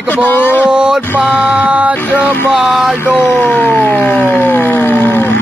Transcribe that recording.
Ball 5 बाल 2।